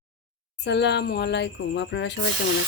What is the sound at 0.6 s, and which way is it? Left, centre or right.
Speech, left.